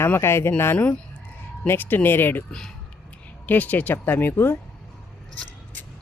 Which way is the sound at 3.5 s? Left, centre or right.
Left.